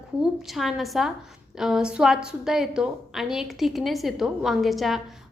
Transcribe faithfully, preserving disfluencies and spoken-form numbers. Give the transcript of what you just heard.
खूप छान असा स्वादसुद्धा येतो आणि एक थिकनेस येतो वांग्याच्या.